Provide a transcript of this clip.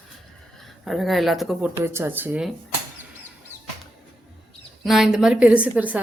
அழகாக எல்லாத்துக்கும் போட்டு வச்சாச்சு. நான் இந்த மாதிரி பெருசு பெருசாக.